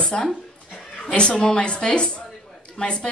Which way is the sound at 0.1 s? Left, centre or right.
Left.